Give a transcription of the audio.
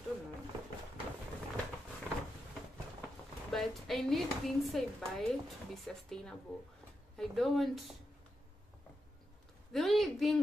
Don't know. But I need things I buy to be sustainable. I don't want... The only thing